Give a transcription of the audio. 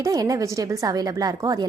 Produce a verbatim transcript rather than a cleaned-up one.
என்ன வெஜிடபிள்ஸ் அவைலபிளாக இருக்கோ அது.